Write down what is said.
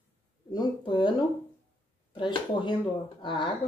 Num pano, para escorrendo a água.